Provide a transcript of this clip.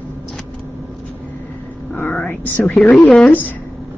All right, so here he is.